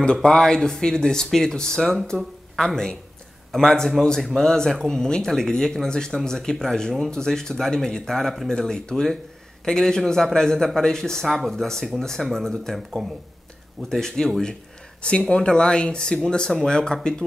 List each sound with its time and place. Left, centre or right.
0.0 s speech: centre